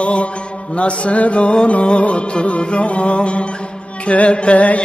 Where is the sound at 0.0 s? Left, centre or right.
Left.